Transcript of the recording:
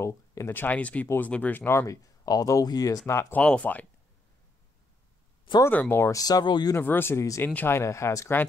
In the Chinese People's Liberation Army, although he is not qualified. Furthermore, several universities in China has granted